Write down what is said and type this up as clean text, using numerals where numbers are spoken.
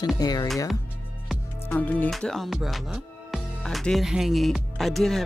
Area underneath the umbrella. I did have.